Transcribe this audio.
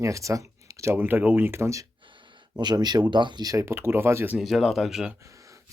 Nie chcę. Chciałbym tego uniknąć. Może mi się uda dzisiaj podkurować, jest niedziela, także.